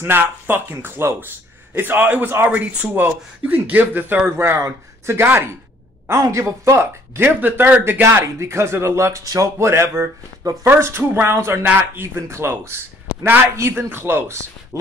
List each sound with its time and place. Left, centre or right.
0.0 s speech: right
4.4 s speech: right
6.2 s speech: right
7.2 s speech: right
9.2 s speech: right
9.6 s speech: right
11.6 s speech: right
14.2 s speech: right